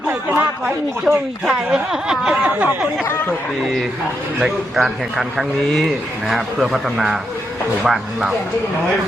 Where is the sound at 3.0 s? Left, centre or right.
Left.